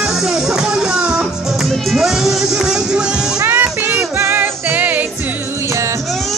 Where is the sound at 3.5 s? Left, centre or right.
Right.